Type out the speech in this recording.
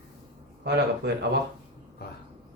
พอแล้วก็เปิดเอาบ่ อ่ะ